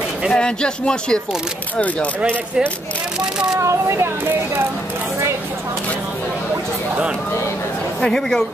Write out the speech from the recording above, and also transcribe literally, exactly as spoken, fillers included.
And, and just once here for me. There we go. And right next to him. And one more all the way down. There you go. Great. Done. And here we go.